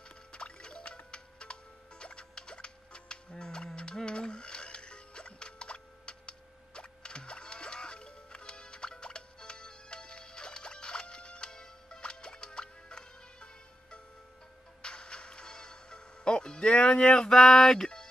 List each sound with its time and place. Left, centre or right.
0.3 s music: left